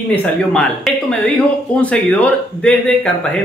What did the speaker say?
Y me salió mal. Esto me dijo un seguidor desde Cartagena.